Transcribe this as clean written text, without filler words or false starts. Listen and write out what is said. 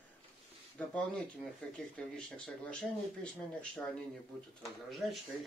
Дополнительных каких-то личных соглашений письменных, что они не будут возражать, что их